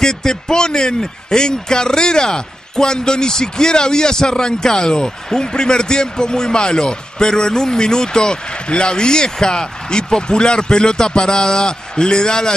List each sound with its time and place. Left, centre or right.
0.0 s a man's voice: centre